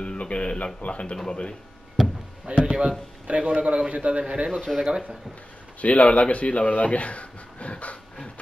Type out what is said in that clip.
Lo que la gente nos va a pedir. Mayor lleva 3 goles con la camiseta del Jerez, los 3 de cabeza. Sí, la verdad que sí, la verdad que.